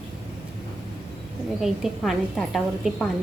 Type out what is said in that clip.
बघा, इथे पाणी ताटावरती पाणी.